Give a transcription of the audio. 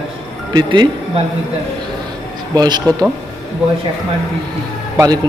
প্রীতি বাল্মীক দাস। বয়স কত? বয়স 1 মাস 20 দিন। বাড়ি কোন?